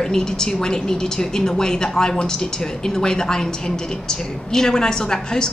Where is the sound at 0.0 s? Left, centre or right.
Centre.